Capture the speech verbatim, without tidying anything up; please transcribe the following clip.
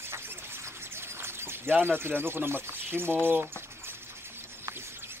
Jana tuliambiwa kuna mashimo.